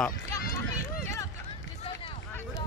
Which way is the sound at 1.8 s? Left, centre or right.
Left.